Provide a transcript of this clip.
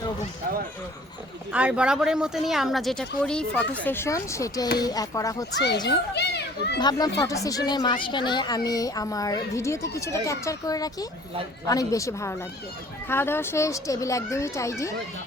আর বরাবরের মতনই আমরা যেটা করি ফটো সেশন, সেটাই করা হচ্ছে। এই যে ভাবলাম ফটো সেশনের মাঝখানে আমি আমার ভিডিওতে কিছুটা ক্যাপচার করে রাখি, অনেক বেশি ভালো লাগবে। খাওয়া দাওয়া শেষ, টেবিল একদমই টাইডি।